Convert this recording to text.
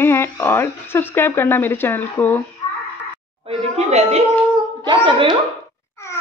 हैं और सब्सक्राइब करना मेरे चैनल को। और ये देखिए वैदिक क्या कर रहे हो?